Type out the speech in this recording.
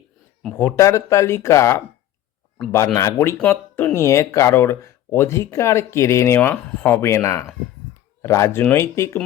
Voter তালিকা বা নাগরিকত্ব নিয়ে কারোর অধিকার কেড়ে নেওয়া হবে না। রাজনৈতিক।